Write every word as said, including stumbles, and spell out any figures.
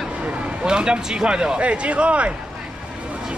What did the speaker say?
有人点鸡块对无？欸，鸡块。